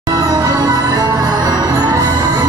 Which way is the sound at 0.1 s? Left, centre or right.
Right.